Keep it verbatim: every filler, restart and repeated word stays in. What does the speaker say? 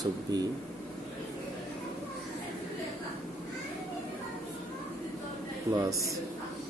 Of B plus.